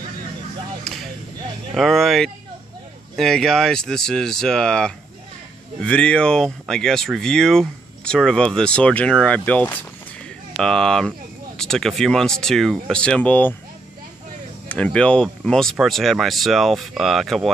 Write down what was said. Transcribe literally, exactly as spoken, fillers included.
All right. Hey guys, this is uh, video, I guess, review, sort of, of the solar generator I built. Um, it took a few months to assemble and build. Most of the parts I had myself, uh, a couple.